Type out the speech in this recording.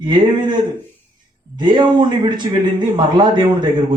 ఏమీ లేదు. దేవుణ్ణి విడిచి వెళ్ళింది, మరలా దేవుని దగ్గరకు.